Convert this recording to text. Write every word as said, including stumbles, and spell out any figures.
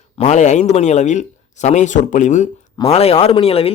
மாலை ஐந்து மணி அளவில் சமய சொற்பொழிவு, மாலை ஆறு மணி அளவில்.